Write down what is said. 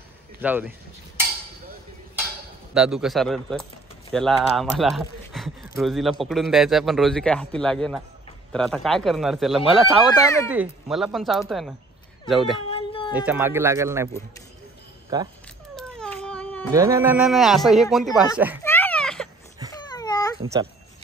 जाऊ दे. दादू कसा रडतोय, त्याला आम्हाला रोजीला पकडून द्यायचं आहे, पण रोजी काय हाती लागे ना. तर आता काय करणार त्याला? मला चावत आहे ना ती, मला पण चावत आहे ना. जाऊ द्या, याच्या मागे लागायला नाही पुढे. काय? नाही नाही नाही नाही, असं हे कोणती भाषा आहे? चल.